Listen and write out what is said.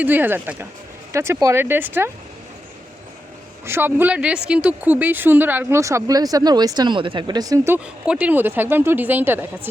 2000 টাকা। এটা হচ্ছে পরের ড্রেসটা। সবগুলো ড্রেস কিন্তু খুবই সুন্দর, আরগুলো সবগুলো হচ্ছে আপনার ওয়েস্টার্নের মধ্যে থাকবে। এটা কিন্তু কোটির মধ্যে থাকবে। আমি একটু ডিজাইনটা দেখাচ্ছি।